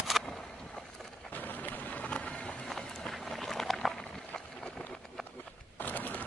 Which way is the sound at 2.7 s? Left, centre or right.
Centre.